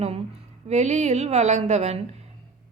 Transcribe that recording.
வெளியில் வளர்ந்தவன்.